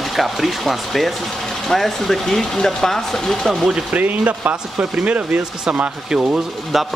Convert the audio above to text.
De capricho com as peças, mas essa daqui ainda passa e o tambor de freio ainda passa, que foi a primeira vez que essa marca que eu uso dá.